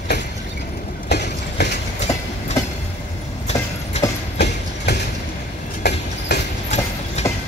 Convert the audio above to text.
(no speech)